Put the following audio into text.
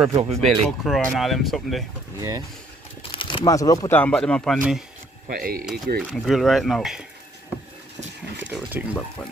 Prep up the belly. Okra and all them something there. Yeah. Man, so we'll put on back them up on the grill. Grill right now. And get everything back on.